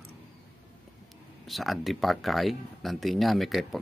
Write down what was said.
Saat dipakai nantinya